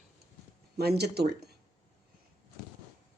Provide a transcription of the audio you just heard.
மஞ்சத்தூள்.